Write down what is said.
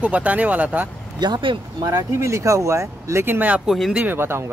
को बताने वाला था, यहाँ पे मराठी में लिखा हुआ है, लेकिन मैं आपको हिंदी में बताऊंगा।